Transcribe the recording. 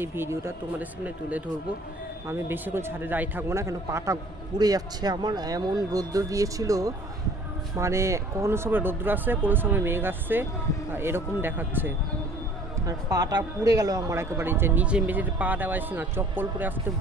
এই ভিডিওটা তোমাদের সামনে তুলে ধরবো। আমি বেশিক্ষণ ছাদে দাঁড়িয়ে থাকবো না, কেন পাটা পুড়ে যাচ্ছে আমার। এমন রৌদ্র দিয়েছিল, মানে কোনো সময় রৌদ্র আসছে, কোনো সময় মেঘ আসছে, এরকম দেখাচ্ছে। আর পাটা পুড়ে গেল আমার একেবারে, যে নিচে মেঝেতে পা দেওয়া যাচ্ছে না, চপ্পল পরে আসতে।